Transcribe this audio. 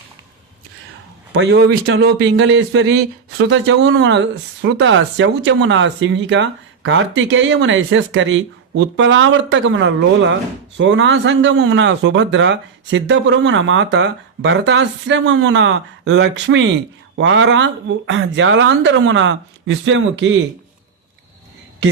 పయోవిష్ణులో పింగళేశ్వరి, శృత శౌచమున Simhika, కార్తికేయమున యశస్కరి, ఉత్పలావర్తకమున లోల, సోనాసంగమమున Subhadra, సిద్ధపురమున Mata, భరతాశ్రమమున Lakshmi, జాలాంధరమున విశ్వముఖి.